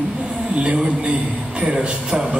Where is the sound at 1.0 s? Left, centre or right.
Right.